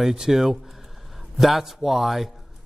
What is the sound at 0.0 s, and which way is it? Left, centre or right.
A man's voice, centre.